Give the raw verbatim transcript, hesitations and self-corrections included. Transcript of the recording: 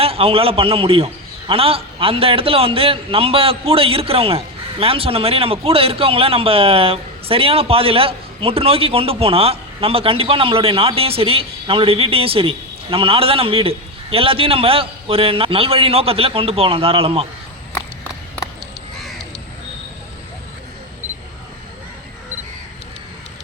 அவங்களால பண்ண முடியும். ஆனால் அந்த இடத்துல வந்து நம்ம கூட இருக்கிறவங்க, மேம் சொன்ன மாதிரி நம்ம கூட இருக்கவங்கள நம்ம சரியான பாதையில் முற்று நோக்கி கொண்டு போனால் நம்ம கண்டிப்பாக நம்மளுடைய நாட்டையும் சரி, நம்மளுடைய வீட்டையும் சரி, நம்ம நாடு தான் நம்ம வீடு, எல்லாத்தையும் நம்ம ஒரு ந- நல்வழி நோக்கத்தில் கொண்டு போகலாம் தாராளமாக.